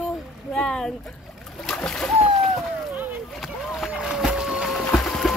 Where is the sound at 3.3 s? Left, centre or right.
Centre.